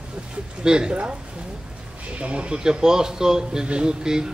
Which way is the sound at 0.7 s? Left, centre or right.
Right.